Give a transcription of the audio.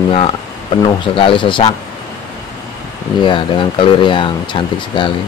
Penuh sekali, sesak. Iya, dengan kelir yang cantik sekali.